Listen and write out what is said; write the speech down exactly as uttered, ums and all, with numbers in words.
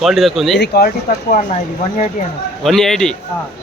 Quality తక్కువ ఉంది. ఇది క్వాలిటీ తక్కువ అన్న, ఇది వన్ ఎయిటీ అన్న. One eighty. ఆ.